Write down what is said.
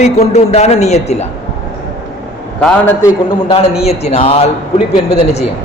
கொண்டு உண்டான நீயத்தினால், காரணத்தை கொண்டு உண்டான நீயத்தினால் குளிப்பு என்பது என்ன செய்யும்?